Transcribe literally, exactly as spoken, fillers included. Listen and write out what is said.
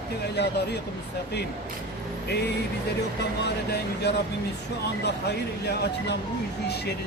Ve ila tariqi müstakim. Ey bizleri yoktan var eden Yüce Rabbimiz, şu anda hayır ile açılan bu iş yerine.